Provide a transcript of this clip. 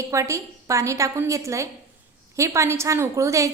एक वाटी पाणी टाकून घेतलंय. हे पाणी छान उकळू द्यायचं.